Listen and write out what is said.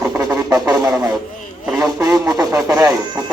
Secretary पातोरे madam आहेत, तर यांचंही मोठं सहकार्य आहे.